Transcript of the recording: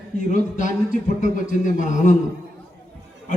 ఈరోజు దాని నుంచి పుట్టకొచ్చింది మన ఆనందం.